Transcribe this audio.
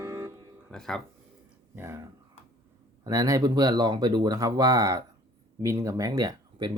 นะครับ เพราะนั้นให้เพื่อนๆลองไปดูนะครับว่า min กับ max เนี่ยเป็น